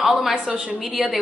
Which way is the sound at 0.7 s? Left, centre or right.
Centre.